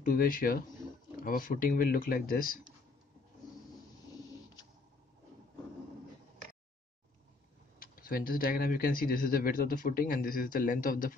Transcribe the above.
Two-way shear, our footing will look like this. So in this diagram you can see this is the width of the footing and this is the length of the